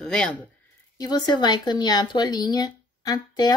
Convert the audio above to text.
Tá vendo? E você vai caminhar a tua linha até